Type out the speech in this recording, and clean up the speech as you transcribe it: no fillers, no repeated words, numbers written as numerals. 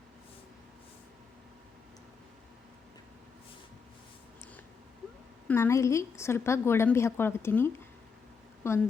ನಾನು ಇಲ್ಲಿ ಸ್ವಲ್ಪ ಗೋಡಂಬಿ ಹಾಕ್ಕೊಳಕತ್ತೀನಿ. ಒಂದು.